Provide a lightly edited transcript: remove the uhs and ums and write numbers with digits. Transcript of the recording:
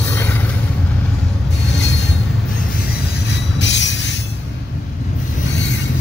(no speech)